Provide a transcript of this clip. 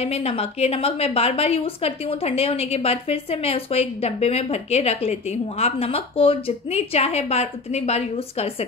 में नमक, ये नमक मैं बार बार यूज़ करती हूँ। ठंडे होने के बाद फिर से मैं उसको एक डब्बे में भर के रख लेती हूँ। आप नमक को जितनी चाहे बार उतनी बार यूज़ कर सकते।